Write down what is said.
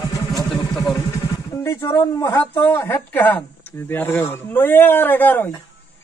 নথিভুক্ত করুন। চণ্ডীচরণ মাহাতো হেটকাহান 9 আর 11।